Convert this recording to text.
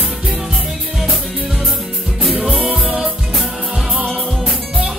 Get on up, get on up, get on up, get on up now.